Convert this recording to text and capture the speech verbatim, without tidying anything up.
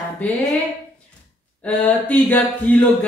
Cabe eh, tiga kilogram.